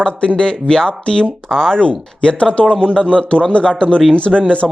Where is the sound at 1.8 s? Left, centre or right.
Left.